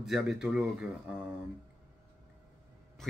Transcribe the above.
Diabétologue en